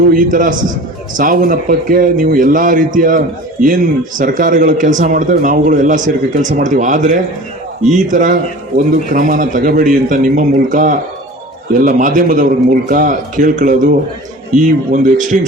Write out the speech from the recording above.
ಈ ಥರ ಸಾವನ್ನಪ್ಪಕ್ಕೆ ನೀವು ಎಲ್ಲ ರೀತಿಯ ಏನು ಸರ್ಕಾರಗಳು ಕೆಲಸ ಮಾಡ್ತವೆ, ನಾವುಗಳು ಎಲ್ಲ ಸೇರ್ಕೊಂಡು ಕೆಲಸ ಮಾಡ್ತೀವಿ. ಆದರೆ ಈ ಥರ ಒಂದು ಕ್ರಮನ ತಗೋಬೇಡಿ ಅಂತ ನಿಮ್ಮ ಮೂಲಕ, ಎಲ್ಲ ಮಾಧ್ಯಮದವ್ರ ಮೂಲಕ ಕೇಳ್ಕೊಳ್ಳೋದು. ಈ ಒಂದು ಎಕ್ಸ್ಟ್ರೀಮ್.